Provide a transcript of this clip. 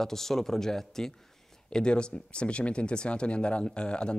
Solo progetti ed ero semplicemente intenzionato ad andare.